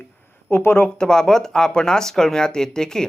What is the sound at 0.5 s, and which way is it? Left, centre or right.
Speech, left.